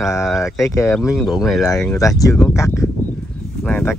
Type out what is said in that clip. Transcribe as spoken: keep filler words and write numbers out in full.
À, cái, cái miếng ruộng này là người ta chưa có cắt, này người ta.